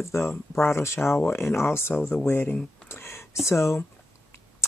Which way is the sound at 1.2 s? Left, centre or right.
Left.